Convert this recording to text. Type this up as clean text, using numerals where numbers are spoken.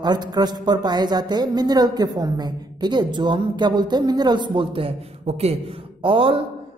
Earth crust पर पाए जाते हैं मिनरल के फॉर्म में, ठीक है, जो हम क्या बोलते हैं, मिनरल्स बोलते हैं। Okay, all.